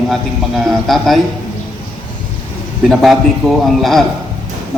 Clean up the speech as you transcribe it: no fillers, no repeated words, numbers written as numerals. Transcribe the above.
Ating mga tatay. Binabati ko ang lahat.